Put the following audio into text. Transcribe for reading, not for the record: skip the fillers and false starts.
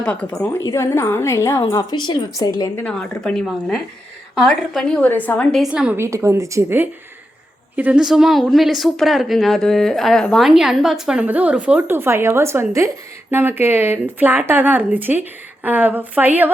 பார்க்க போகிறோம். இது வந்து நான் ஆன்லைனில் அவங்க அஃபிஷியல் வெப்சைட்லேருந்து நான் ஆர்டர் பண்ணி வாங்கினேன். ஆர்டர் பண்ணி ஒரு 7 டேஸில் நம்ம வீட்டுக்கு வந்துச்சு. இது வந்து சும்மா உண்மையிலே சூப்பராக இருக்குங்க. அது வாங்கி அன்பாக்ஸ் பண்ணும்போது ஒரு 4 to 5 hours வந்து நமக்கு ஃப்ளாட்டாக தான் இருந்துச்சு. 5 ஹவர்ஸ்.